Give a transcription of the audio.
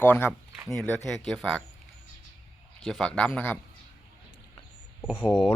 ก่อนครับ นี่เหลือแค่เกียร์ฝาก เกียร์ฝากดำนะครับ โอ้โห